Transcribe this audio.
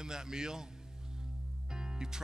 In that meal, he